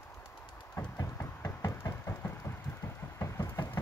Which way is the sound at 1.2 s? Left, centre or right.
Left.